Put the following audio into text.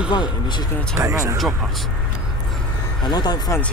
Right, and it's just going to turn around and drop us. And I don't fancy.